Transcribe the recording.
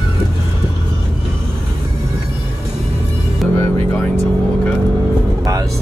So we're going to Walker. Guys.